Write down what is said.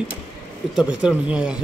इतना बेहतर नहीं आया है।